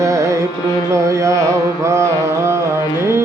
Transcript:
দেয় প্রলয় আহ্বানে।